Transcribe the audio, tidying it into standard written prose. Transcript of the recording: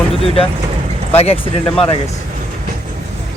বন্ধু দুইটা বাইক অ্যাক্সিডেন্টে মারা গেছে।